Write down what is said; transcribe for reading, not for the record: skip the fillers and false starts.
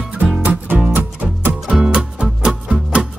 (no speech)